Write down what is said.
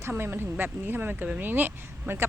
ทำไมมันถึงแบบนี้ทำไมมันเกิดแบบนี้นี่เหมือนกับ